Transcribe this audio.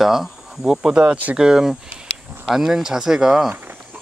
무엇보다 지금 앉는 자세가